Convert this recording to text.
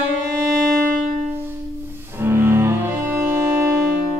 (no speech)